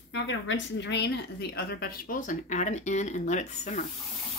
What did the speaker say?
Now we're going to rinse and drain the other vegetables and add them in and let it simmer.